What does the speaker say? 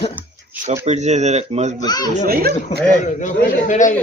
કપીડ છે જરાક મજબૂત.